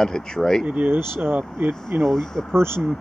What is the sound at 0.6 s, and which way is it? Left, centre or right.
Speech, right.